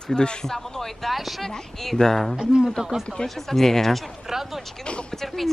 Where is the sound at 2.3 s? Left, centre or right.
Right.